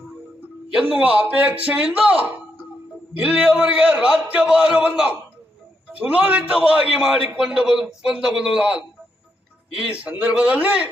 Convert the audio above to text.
ಎನ್ನುವ ಅಪೇಕ್ಷೆಯಿಂದ ಇಲ್ಲಿಯವರೆಗೆ ರಾಜ್ಯಭಾರವನ್ನು ಸುಲಲಿತವಾಗಿ ಮಾಡಿಕೊಂಡು ಬಂದವನು ನಾನು. ಈ ಸಂದರ್ಭದಲ್ಲಿ.